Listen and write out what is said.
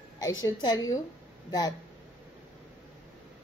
I should tell you that.